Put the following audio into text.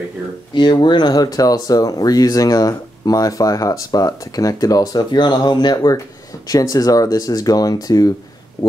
Here. Yeah, we're in a hotel, so we're using a MiFi hotspot to connect it all. So if you're on a home network, chances are this is going to work.